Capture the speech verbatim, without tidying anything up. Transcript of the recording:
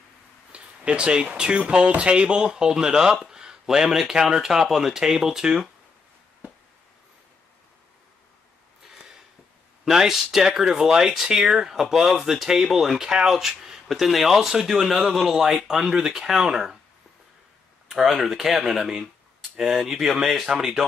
It's a two-pole table holding it up. Laminate countertop on the table too. Nice decorative lights here above the table and couch, but then they also do another little light under the counter, or under the cabinet, I mean. And you'd be amazed how many don't.